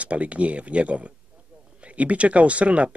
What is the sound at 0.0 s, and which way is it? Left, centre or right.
Speech, right.